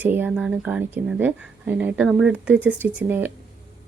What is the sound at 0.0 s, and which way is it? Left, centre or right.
Speech, centre.